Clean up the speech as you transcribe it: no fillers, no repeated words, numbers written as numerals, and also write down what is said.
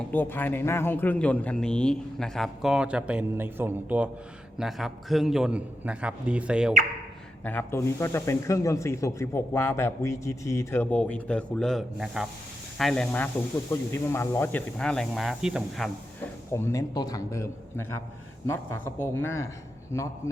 ตัวภายในหน้าห้องเครื่องยนต์คันนี้นะครับ ก็จะเป็นในส่วนของตัวนะครับเครื่องยนต์นะครับดีเซล นะครับตัวนี้ก็จะเป็นเครื่องยนต์ 4 สูบ 16 วาล์วแบบ VGT Turbo Intercooler นะครับให้แรงม้าสูงสุดก็อยู่ที่ประมาณ 175 แรงม้าที่สำคัญ ผมเน้นตัวถังเดิมนะครับน็อตฝากระโปรงหน้าน็อต